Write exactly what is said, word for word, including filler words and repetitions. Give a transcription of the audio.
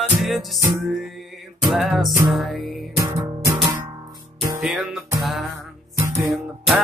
Did you sleep last night? In the pines, in the pines.